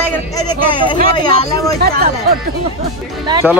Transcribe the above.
चलो।